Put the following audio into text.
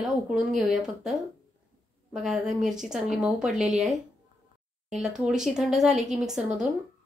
उकळून घेऊया फक्त. बघा आता मिरची चांगली मऊ पडलेली आहे. याला थोडीशी थंड झाली की मिक्सरमधून.